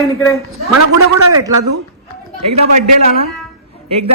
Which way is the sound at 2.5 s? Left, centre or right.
Right.